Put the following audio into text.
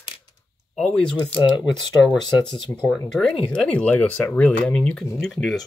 Always with Star Wars sets, it's important, or any Lego set really. I mean, you can do this.